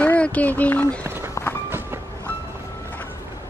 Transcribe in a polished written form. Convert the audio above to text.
Here again.